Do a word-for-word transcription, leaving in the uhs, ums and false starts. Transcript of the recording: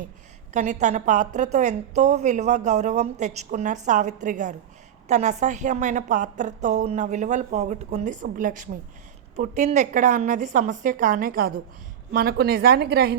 కానీ తన పాత్రతో ఎంతో విలువ, గౌరవం తెచ్చుకున్నారు సావిత్రిగారు. తన అసహ్యమైన పాత్రతో ఉన్న విలువలు పోగొట్టుకుంది సుబ్బలక్ష్మి. పుట్టిందెక్కడ అన్నది సమస్య కానే కాదు. మనకు నిజాన్ని గ్రహించే.